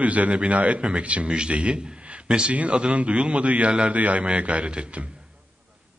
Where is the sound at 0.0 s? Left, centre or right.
Right.